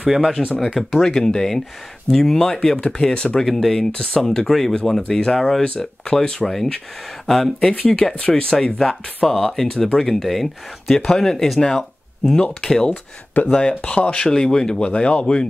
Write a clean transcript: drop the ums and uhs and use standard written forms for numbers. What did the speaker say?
If we imagine something like a brigandine, you might be able to pierce a brigandine to some degree with one of these arrows at close range. If you get through, say, that far into the brigandine, the opponent is now not killed, but they are partially wounded. Well, they are wounded.